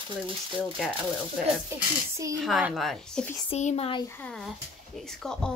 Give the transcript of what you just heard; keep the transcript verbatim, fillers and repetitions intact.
Hopefully we still get a little bit of Because if you see my, highlights. if you see my hair, it's got all.